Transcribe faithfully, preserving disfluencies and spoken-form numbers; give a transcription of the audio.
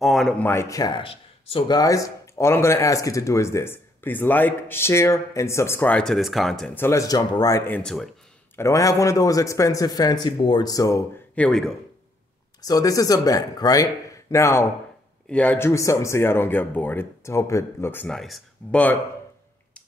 on my cash. So guys, all I'm gonna ask you to do is this. Please like, share, and subscribe to this content. So let's jump right into it. I don't have one of those expensive fancy boards, so here we go. So this is a bank, right? Now, yeah, I drew something so y'all don't get bored. I hope it looks nice. But